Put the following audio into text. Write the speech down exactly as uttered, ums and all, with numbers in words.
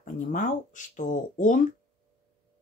Понимал, что он